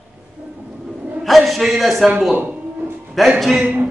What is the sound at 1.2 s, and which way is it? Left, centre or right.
Speech, centre.